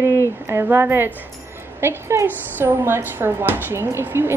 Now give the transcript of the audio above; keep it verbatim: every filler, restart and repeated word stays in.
I love it. Thank you guys so much for watching. If you